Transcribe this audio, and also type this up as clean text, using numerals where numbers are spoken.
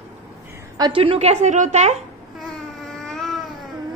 और चुन्नू कैसे रोता है?